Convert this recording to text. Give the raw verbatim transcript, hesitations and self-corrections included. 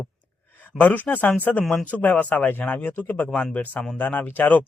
ભરૂચના સાંસદ મનસુખભાઈ વસાવાએ જણાવ્યું હતું કે ભગવાન બિરસા મુંડાના વિચારો.